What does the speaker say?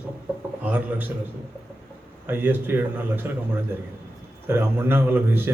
6 లక్షలకు, హైయెస్ట్ 7.5 లక్షలకు అమ్మడం జరిగింది. సరే, అమ్మున్నా వాళ్ళకి రిజిస్ట్రేషన్.